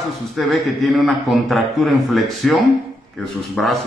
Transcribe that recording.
Usted ve que tiene una contractura en flexión, que sus brazos.